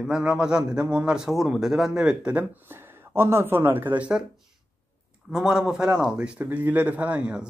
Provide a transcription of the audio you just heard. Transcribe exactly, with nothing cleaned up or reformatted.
Ben Ramazan dedim. Onlar sahur mu dedi. Ben de evet dedim. Ondan sonra arkadaşlar numaramı falan aldı. İşte bilgileri falan yazdı.